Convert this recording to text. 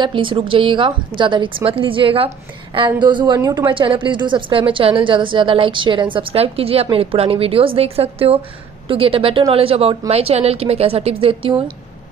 Please रुक जाइएगा, ज़्यादा रिस्क मत लीजिएगा। And those who are new to my channel, please do subscribe my channel. ज़्यादा से ज़्यादा like, share and subscribe कीजिए। आप मेरी पुरानी वीडियोस देख सकते हो to get a better knowledge about my channel कि मैं कैसा टिप्स देती हूँ।